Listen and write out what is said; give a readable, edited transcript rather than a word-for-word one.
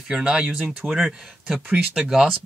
If you're not using Twitter to preach the gospel,